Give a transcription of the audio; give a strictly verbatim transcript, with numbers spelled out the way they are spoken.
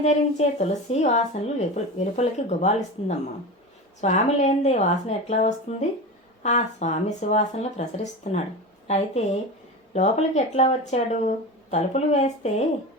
ధరించే తులసి వాసనలు వెలుప వెలుపలికి గుబాలిస్తుందమ్మా. స్వామి లేనిదే వాసన ఎట్లా వస్తుంది? ఆ స్వామి సువాసనలు ప్రసరిస్తున్నాడు. అయితే లోపలికి ఎట్లా వచ్చాడు? తలుపులు వేస్తే.